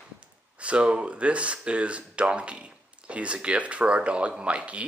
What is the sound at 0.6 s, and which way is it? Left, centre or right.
Speech, centre.